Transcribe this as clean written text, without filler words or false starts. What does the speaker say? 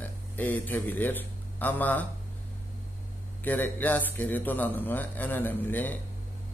Eğitebilir ama gerekli askeri donanımı en önemli.